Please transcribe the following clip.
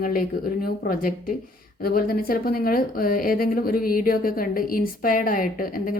ഒരു new project, അതുപോലെ തന്നെ ചിലപ്പോൾ നിങ്ങൾ ഏതെങ്കിലും ഒരു വീഡിയോ ഒക്കെ കണ്ട് ഇൻസ്പയർഡ് ആയിട്ട് എന്തെങ്കിലും.